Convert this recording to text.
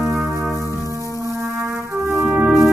(no speech)